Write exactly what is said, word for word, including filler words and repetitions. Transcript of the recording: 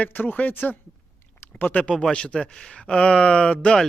Рухається. По те побачите. Е, далі.